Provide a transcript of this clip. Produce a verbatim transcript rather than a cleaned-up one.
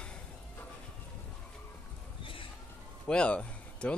Well, don't.